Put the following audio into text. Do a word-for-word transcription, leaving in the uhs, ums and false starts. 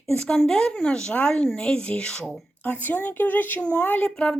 Іскандер, на жаль, не зійшов. А цінники вже чималі, правда.